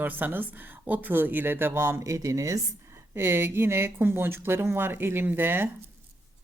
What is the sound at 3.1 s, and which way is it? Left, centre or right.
Speech, right.